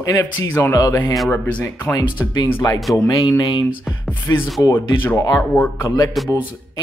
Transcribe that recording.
NFTs, on the other hand, represent claims to things like domain names, physical or digital artwork, collectibles,